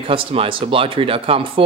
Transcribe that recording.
Customized. So blogtree.com.